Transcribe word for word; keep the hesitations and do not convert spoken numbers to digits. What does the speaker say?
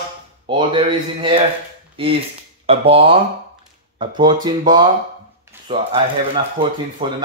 All there is in here is a bar, a protein bar. So I have enough protein for the